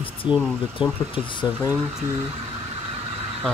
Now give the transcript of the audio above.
Steam, the temperature is 70.